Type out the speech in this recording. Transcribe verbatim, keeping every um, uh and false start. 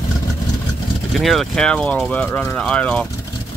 You can hear the cam a little bit running at idle.